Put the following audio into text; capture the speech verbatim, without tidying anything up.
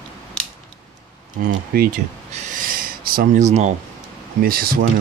Ну, видите, сам не знал. Вместе с вами.